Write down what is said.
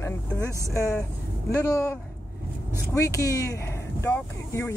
And this little squeaky dog you